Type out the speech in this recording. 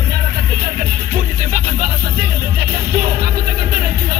Bunyi tembakan balasan dengan ledakan. Aku takkan berhenti.